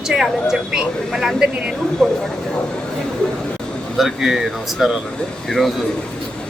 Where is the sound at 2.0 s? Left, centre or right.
Centre.